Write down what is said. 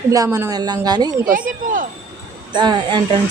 ఇలా మనం వెళ్ళంగానే ఇంకో ఎంట్రన్స్.